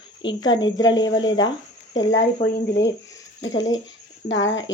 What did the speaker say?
ఇంకా నిద్ర లేవలేదా? తెల్లారిపోయిందిలే, ఇకలే. నా.